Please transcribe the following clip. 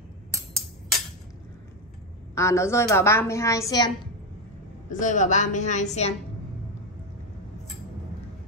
Nó rơi vào 32 cent. Rơi vào 32 cent.